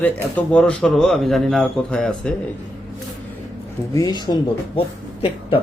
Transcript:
এত বড় সড়ো আমি জানি না আর কোথায় আছে। এই যে খুবই সুন্দর প্রত্যেকটা।